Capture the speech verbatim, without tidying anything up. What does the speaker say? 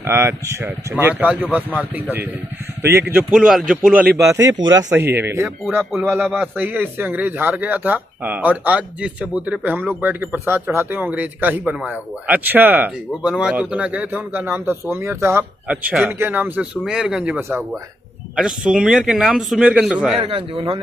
अच्छा अच्छा, महाकाल जो भस्म आरती करते हैं। तो ये जो पुल वाली जो पुल वाली बात है ये पूरा सही है? ये पूरा पुल वाला बात सही है। इससे अंग्रेज हार गया था। हाँ। और आज जिस चबूतरे पे हम लोग बैठ के प्रसाद चढ़ाते हैं अंग्रेज का ही बनवाया हुआ है। अच्छा जी, वो बनवा के उतना गए थे, उनका नाम था सोमियर साहब। अच्छा, जिनके नाम से सुमेरगंज बसा हुआ है। अच्छा, सुमेर के नाम से सुमेरगंज बसा है। सुमेरगंज उन्होंने।